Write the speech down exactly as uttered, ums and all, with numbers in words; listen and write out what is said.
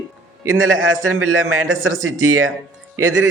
ഇന്നലെ Aston villa Manchester സിറ്റിയെ എതിർ.